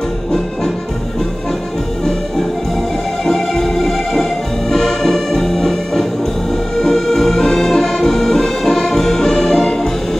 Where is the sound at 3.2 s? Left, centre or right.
Centre.